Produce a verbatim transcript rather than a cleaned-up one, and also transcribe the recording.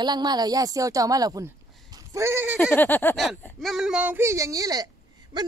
ำลังมาแล้วยายเซียวเจ้ามาแล้วพุ่น นั่นมันมันมองพี่อย่างนี้แหละ มัน